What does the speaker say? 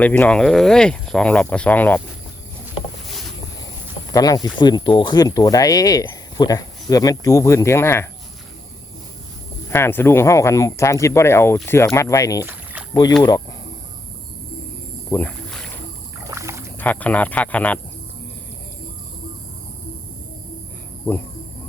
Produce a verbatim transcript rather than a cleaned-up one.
เลยพี่น้องเอ้ยสองรอบกับสองรอบ กำลังสิฟื้นตัวขึ้นตัวได้พูดนะเกือบแมันจูพื้นเทียงหน้า ห่านสะดุ้งเฮาคันสามทิศบ่ได้เอาเชือกมัดไว้นี่บ่อยู่ดอก พูดนะ คักขนาดคักขนาด พูด